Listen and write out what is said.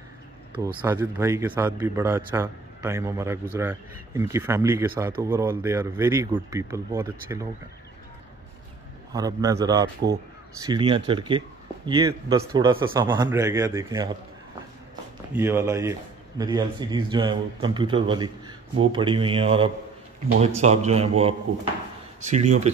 तो साजिद भाई के साथ भी बड़ा अच्छा टाइम हमारा गुजरा है, इनकी फैमिली के साथ। Overall they are very good people, बहुत अच्छे लोग हैं। और अब मैं ज़रा आपको सीढ़ियाँ चढ़ के, ये बस थोड़ा सा सामान रह गया, देखें आप ये वाला, ये मेरी LCDs जो हैं वो कंप्यूटर वाली वो पड़ी हुई हैं। और अब मोहित साहब जो हैं वो आपको सीढ़ियों पे।